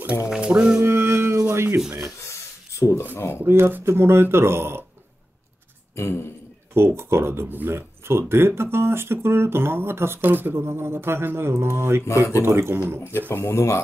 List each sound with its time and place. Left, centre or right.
0.0 s music: right
0.5 s music: right
0.8 s a sound: right
1.5 s speech: right
2.2 s a sound: left
3.2 s speech: left
3.4 s speech: right
5.9 s speech: left
6.7 s speech: right
13.3 s speech: left